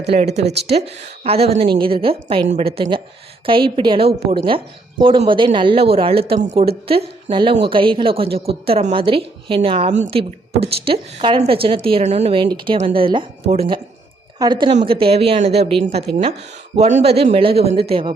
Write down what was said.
எடுத்து வச்சுட்டு அதை வந்து நீங்கள் இதற்கு பயன்படுத்துங்க. கைப்பிடி அளவு போடுங்க. போடும்போதே நல்ல ஒரு அழுத்தம் கொடுத்து நல்லா உங்கள் கைகளை கொஞ்சம் குத்துற மாதிரி என்னை அமுத்தி பிடிச்சிட்டு கடன் பிரச்சனை தீரணும்னு வேண்டிக்கிட்டே வந்ததில் போடுங்க. அடுத்து நமக்கு தேவையானது அப்படின்னு பார்த்திங்கன்னா 9 மிளகு வந்து தேவை.